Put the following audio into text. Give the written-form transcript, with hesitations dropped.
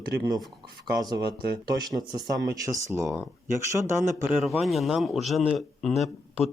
Потрібно вказувати точно це саме число. Якщо дане переривання нам уже не